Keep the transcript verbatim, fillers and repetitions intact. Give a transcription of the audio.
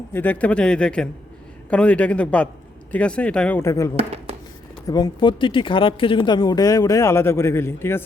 এই দেখতে পাচ্ছেন, এই দেখেন, কারণ এটা কিন্তু বাদ, ঠিক আছে, এটা আমি উঠে ফেলবো। এবং প্রত্যেকটি খারাপ খেজুর কিন্তু আমি উঠে উঠে আলাদা করে ফেলি, ঠিক আছে।